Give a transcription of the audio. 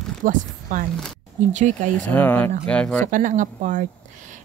It was fun. Enjoy kayo sa unang panahon. So kana nga part.